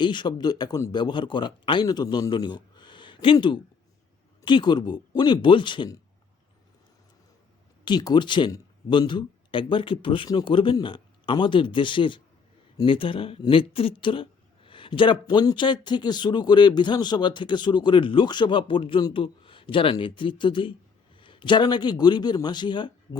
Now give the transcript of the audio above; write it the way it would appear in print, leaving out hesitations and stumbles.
এই শব্দ এখন ব্যবহার করা আইনত দণ্ডনীয়। কিন্তু কি করব, উনি বলছেন, কি করছেন বন্ধু, একবার কি প্রশ্ন করবেন না? আমাদের দেশের নেতারা, নেতৃত্বরা, যারা পঞ্চায়েত থেকে শুরু করে বিধানসভা থেকে শুরু করে লোকসভা পর্যন্ত যারা নেতৃত্ব দেয়, যারা নাকি গরিবের মাসিহা।